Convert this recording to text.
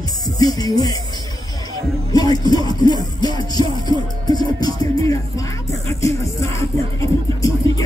You be lit. Like clockwork, not chocolate. Cause your bitch gave me that flapper. I cannot stop her. I put that pussy.